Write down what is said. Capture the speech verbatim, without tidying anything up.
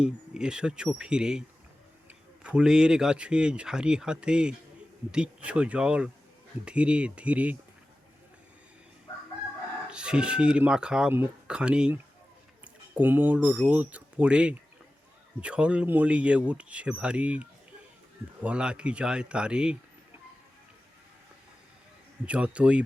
এসেছ ফিরে, ফুলের গাছে ঝাড়ি হাতে দিচ্ছ জল ধীরে ধীরে। শিশির মাখা মুখখানি কোমল রোদ পড়ে ঝলমলিয়ে উঠছে ভারী, ভোলা কি যায় তারে? যতই।